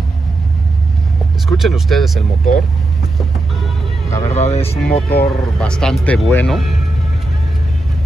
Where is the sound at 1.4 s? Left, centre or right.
Centre.